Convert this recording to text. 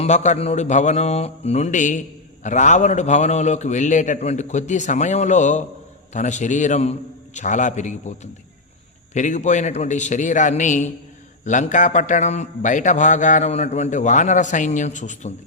కుంభకర్ణుడి భవనం నుండి రావణుడి భవనంలోకి వెళ్ళేటటువంటి కొద్ది సమయంలో తన శరీరం చాలా పెరిగిపోతుంది. పెరిగిపోయినటువంటి శరీరాన్ని లంకాపట్టణం బయట భాగాన ఉన్నటువంటి వానర సైన్యం చూస్తుంది.